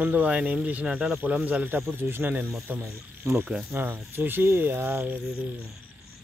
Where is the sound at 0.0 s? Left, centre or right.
Right.